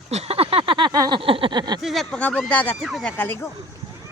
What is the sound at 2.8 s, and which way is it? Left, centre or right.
Speech, centre.